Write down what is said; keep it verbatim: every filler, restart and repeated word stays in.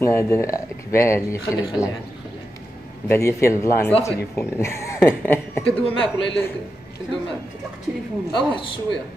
هذا كبار ليا فيه خلي خلي ال plan. عندك، خلي عندك. بان ليا فيه ال plan. صافي. التليفون. كندوي معاك ولا الا كندوي معاك؟ تطلق التليفون. آه، واحد شوية.